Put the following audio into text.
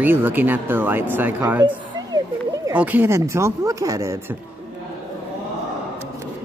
Are you looking at the light side cards? I can see it from here. Okay, then don't look at it.